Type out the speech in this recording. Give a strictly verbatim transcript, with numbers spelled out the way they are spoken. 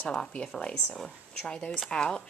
Tilapia fillets, so we'll try those out.